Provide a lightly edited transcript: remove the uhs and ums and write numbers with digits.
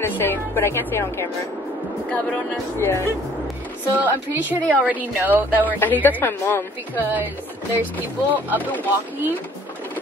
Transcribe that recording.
Say, but I can't say it on camera. Cabronas. Yeah. So I'm pretty sure they already know that we're here. I think that's my mom. Because there's people up and walking.